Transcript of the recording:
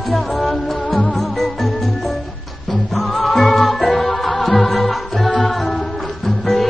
Jangan.